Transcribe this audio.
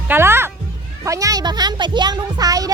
กะลอก พ่อใหญ่บักฮัมไปเที่ยงลุงไซเด